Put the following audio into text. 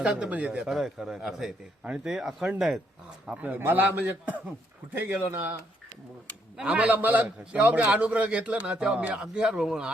शांत म्हणजे देतात. खरंय, खरंय. असं आहे ते. आणि ते अखंड आहेत आपल्या. मला म्हणजे कुठे गेलो ना, आम्हाला मला जेव्हा मी अनुग्रह घेतला ना तेव्हा मी अगदी.